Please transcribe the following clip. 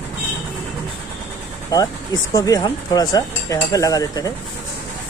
और इसको भी हम थोड़ा सा यहाँ पे लगा देते हैं।